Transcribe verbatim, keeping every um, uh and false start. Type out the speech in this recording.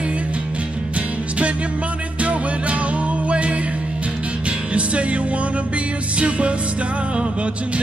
Spend your money, throw it all away. You say you wanna be a superstar, but you